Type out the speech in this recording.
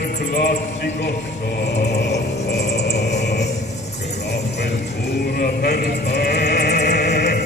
Classico stoffa, gran bel pure per te.